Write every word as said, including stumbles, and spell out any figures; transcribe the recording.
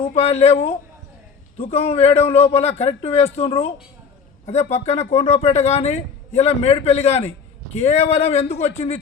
రూపాయలు లేవు. తుకం వేయడం లోపల కరెక్ట్ వేస్తుండ్రు. అదే పక్కన కోనరావుపేట కానీ ఇలా మేడిపల్లి కానీ కేవలం ఎందుకు వచ్చింది?